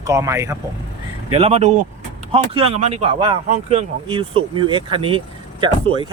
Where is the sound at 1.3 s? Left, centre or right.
Right.